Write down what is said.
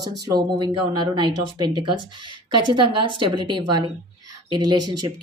Slow మూవింగ్గా ఉన్నారు. Knight of pentacles ఖచ్చితంగా stability ఇవ్వాలి ఈ రిలేషన్షిప్కి.